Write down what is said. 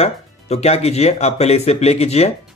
तो क्या कीजिए, आप पहले इसे प्ले कीजिए।